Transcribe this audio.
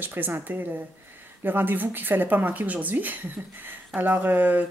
Je présentais le rendez-vous qu'il ne fallait pas manquer aujourd'hui. Alors,